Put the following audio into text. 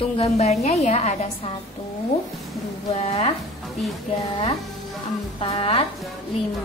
Hitung gambarnya ya, ada 1, 2, 3, 4, 5,